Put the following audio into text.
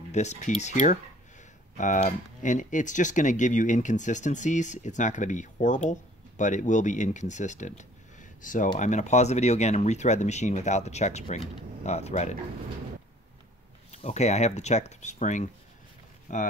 This piece here. And it's just going to give you inconsistencies. It's not going to be horrible, but it will be inconsistent. So I'm going to pause the video again and rethread the machine without the check spring threaded. Okay, I have the check spring.